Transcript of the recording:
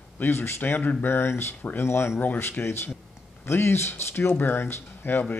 These are standard bearings for inline roller skates. These steel bearings have